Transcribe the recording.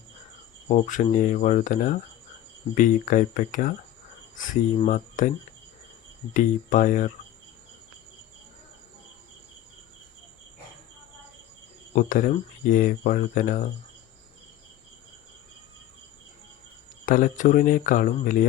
Option A വഴുതന, B കൈപ്പയ്ക്ക, C മത്തൻ, D പയർ. ഉത്തരം എ വഴുതന. തലച്ചോറിനേക്കാളും വലിയ